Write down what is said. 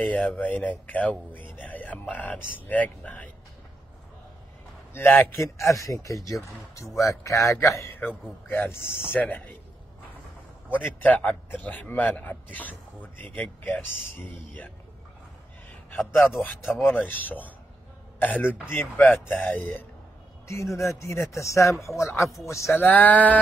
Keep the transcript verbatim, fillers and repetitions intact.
Yaabaa inaan kaa weynahay ama aan isleegnahay, laakiin arrinka Jabuuti waa kaaga xogogaalsanahay. War intaa Cabdiraxmaan Cabdishakuur iga gaadhsiiya. Haddaad wax tabanayso, ahluddiin baa tahaye, diinunaa diina tasaamux walcafu wasalaam.